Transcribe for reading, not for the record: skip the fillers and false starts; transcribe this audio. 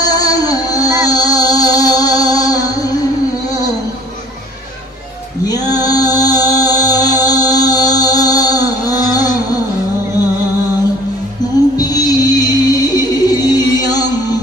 Ya Nabi.